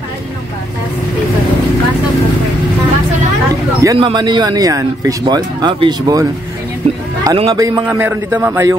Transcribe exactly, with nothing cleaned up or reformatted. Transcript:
Yan, ma'am, ano yung ano yan? Fishball? Ah, fishball. Ano nga ba yung mga meron dito, ma'am? Ay, yung